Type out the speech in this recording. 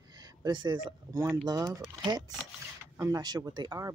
But it says One Love Pets. I'm not sure what they are.